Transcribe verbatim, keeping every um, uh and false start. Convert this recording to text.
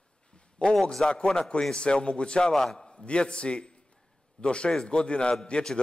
Ovog zakona kojim se omogućava djeci do šest godina dječji.